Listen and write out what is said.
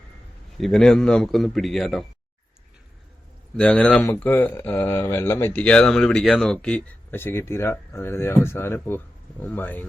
ഇവനെ ഒന്ന് നമുക്കൊന്ന് പിടിക്കാം കേട്ടോ. ഇത് അങ്ങനെ നമുക്ക് വെള്ളം വറ്റിക്കാതെ നമ്മൾ പിടിക്കാൻ നോക്കി, പക്ഷെ കിട്ടിയില്ല. അങ്ങനെ ദേ അവസാനം ഓ.